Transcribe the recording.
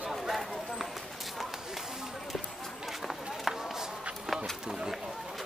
Itu.